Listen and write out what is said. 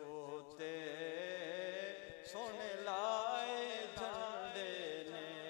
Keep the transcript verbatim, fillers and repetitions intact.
उत्ते सोने लाए झंडे ने।